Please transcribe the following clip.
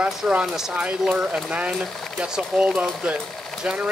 Pressure on this idler and then gets a hold of the generator.